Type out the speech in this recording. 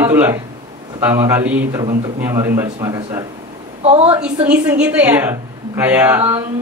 Itulah pertama kali terbentuknya Marine Buddies Makassar. Oh, iseng-iseng gitu ya? Iya, kayak.